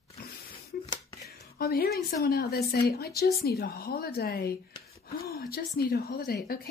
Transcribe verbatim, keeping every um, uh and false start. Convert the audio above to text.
I'm hearing someone out there say, I just need a holiday. Oh, I just need a holiday. Okay.